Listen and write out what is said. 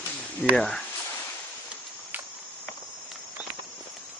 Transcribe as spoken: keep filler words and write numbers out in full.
Yeah.